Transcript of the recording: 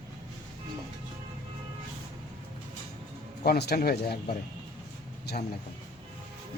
Constant হয়ে যায় একবারে, ঝামেলা কম।